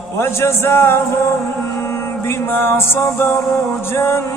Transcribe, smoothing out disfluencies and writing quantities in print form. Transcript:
وجزاهم بما صبروا.